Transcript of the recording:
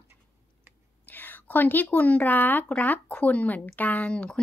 คนที่คุณรักรักคุณเหมือนกันคุณ